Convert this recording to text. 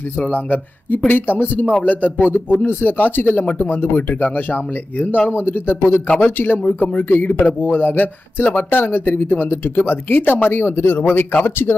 சொல்லலாங்க. இப்படி தமிழ் சினிமாவில் தற்போது ஒரு சில காட்சிகளில் மட்டும் வந்து போயிட்டு இருக்காங்க ஷாமிலி. இருந்தாலும் வந்துட்டு தற்போது கவர்ச்சியில முழுக்க முழுக்க ஈடுபட போவதாக சில வட்டாரங்கள் தெரிவித்து வந்துட்டு இருக்கு. அதுக்கேற்ற மாதிரியே வந்துட்டு ரொம்பவே கவர்ச்சிகரமான